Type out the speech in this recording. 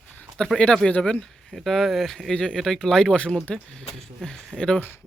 তারপর এটা পেয়ে যাবেন, এটা এই যে এটা একটু লাইট ওয়াশের মধ্যে, এটা।